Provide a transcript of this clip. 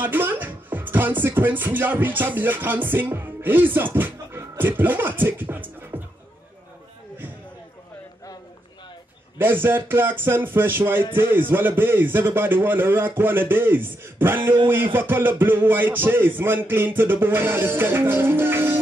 Man, consequence we are reach Jamaican sing. Ease up, diplomatic. Desert clocks and fresh white tees, wallabies, everybody wanna rock one of these. Brand new weaver, color blue, white chase, man clean to the bone, all the skeleton.